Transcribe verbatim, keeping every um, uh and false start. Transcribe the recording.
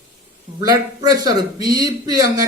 Blood pressure, B P അങ്ങനെ.